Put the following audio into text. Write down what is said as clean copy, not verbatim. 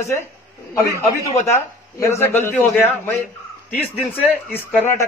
से अभी अभी तू बता, मेरे से गलती हो गया। मैं 30 दिन से इस कर्नाटक।